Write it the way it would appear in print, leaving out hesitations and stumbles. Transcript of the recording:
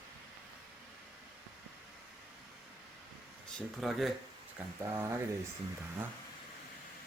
심플하게 간단하게 되어 있습니다.